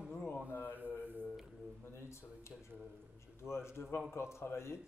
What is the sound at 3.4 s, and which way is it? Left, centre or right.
A man's voice, left.